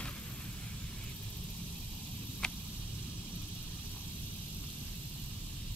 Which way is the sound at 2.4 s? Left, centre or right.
Left.